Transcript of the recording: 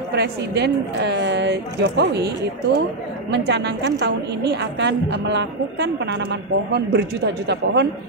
Presiden Jokowi itu mencanangkan tahun ini akan melakukan penanaman pohon berjuta-juta pohon.